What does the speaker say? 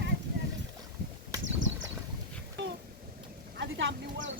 आधी थांब, निव्वळ.